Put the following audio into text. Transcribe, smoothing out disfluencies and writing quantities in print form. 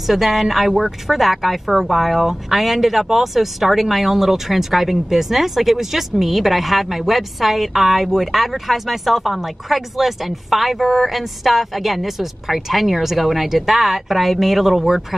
So then I worked for that guy for a while. I ended up also starting my own little transcribing business. Like, it was just me, but I had my website. I would advertise myself on like Craigslist and Fiverr and stuff. Again, this was probably 10 years ago when I did that, but I made a little WordPress